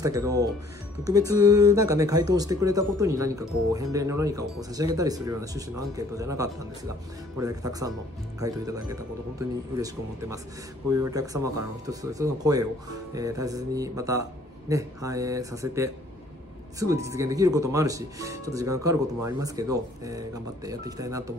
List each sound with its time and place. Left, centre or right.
0.0 s speech: centre
10.9 s speech: centre